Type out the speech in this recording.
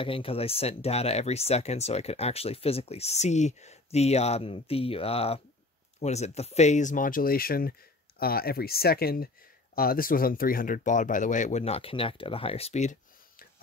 Because I sent data every second, so I could actually physically see the phase modulation every second. This was on 300 baud, by the way. It would not connect at a higher speed.